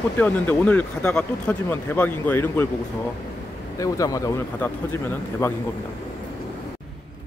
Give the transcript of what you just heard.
떼었는데 오늘 가다가 또 터지면 대박인 거예요. 이런 걸 보고서 떼오자마자 오늘 가다 터지면은 대박인 겁니다.